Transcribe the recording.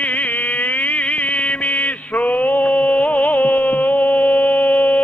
Μισό.